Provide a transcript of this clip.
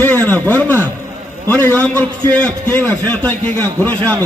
Yana bormi? Mana yomg'ir kuchayapti, kelinglar, shu yoqdan kelgan kurashamiz.